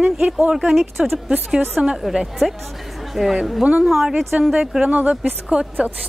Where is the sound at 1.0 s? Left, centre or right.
Centre.